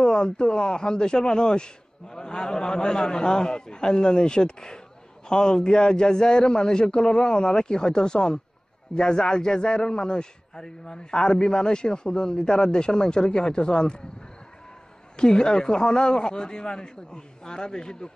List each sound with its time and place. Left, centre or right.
0.0 s a man's voice: centre
15.1 s a man's voice: centre